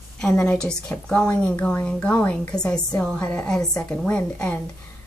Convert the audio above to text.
And then I just kept going and going and going because I still had a second wind. And